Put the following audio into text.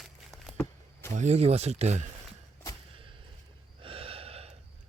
여기 왔을 때.